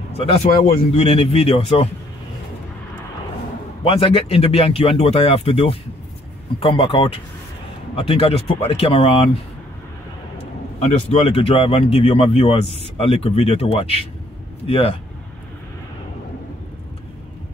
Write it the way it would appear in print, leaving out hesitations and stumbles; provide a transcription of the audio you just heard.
So that's why I wasn't doing any video. So once I get into B&Q and do what I have to do and come back out, I think I just put back the camera on and just do a little drive and give you my viewers a little video to watch. Yeah.